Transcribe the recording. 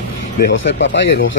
Dejó ser papá y dejó ser.